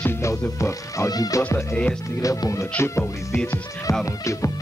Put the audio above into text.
Your nose and fuck all you buster ass nigga that wanna trip over these bitches. I don't give a